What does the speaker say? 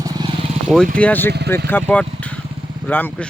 ঐতিহাসিক প্রেক্ষাপট রামকৃষ্ণ।